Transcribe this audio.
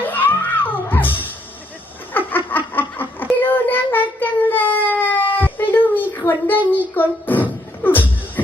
ไม่รู้น่ารักจังเลย ไม่รู้มีขนด้วยมีขน